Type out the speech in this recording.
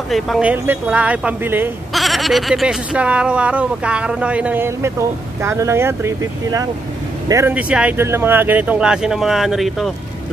Eh, pang helmet, wala kayo pambili. 20 pesos lang araw-araw, magkakaroon na kayo ng helmet, oh. Kano lang yan, 350 lang. Meron din si Idol na mga ganitong klase ng mga ano rito.